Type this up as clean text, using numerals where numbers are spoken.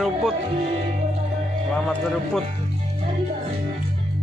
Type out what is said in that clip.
Seruput. Selamat seruput.